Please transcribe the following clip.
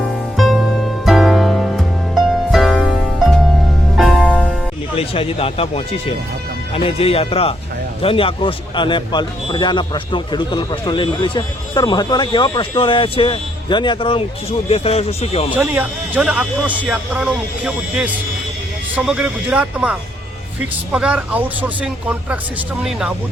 નીકળી છે, આજે દાંતા પહોંચી છે અને જે યાત્રા જન આક્રોશ અને પ્રજાના પ્રશ્નો, ખેડૂતોના પ્રશ્નો લઈને નીકળી છે. સર, મહત્વના કેવા પ્રશ્નો રહ્યા છે? જનયાત્રાનો મુખ્ય શું ઉદ્દેશ રહ્યો છે? શું કહેવા? જન આક્રોશ યાત્રાનો મુખ્ય ઉદ્દેશ સમગ્ર ગુજરાતમાં ફિક્સ પગાર, આઉટસોર્સિંગ, કોન્ટ્રાક્ટ સિસ્ટમની નાબૂદી.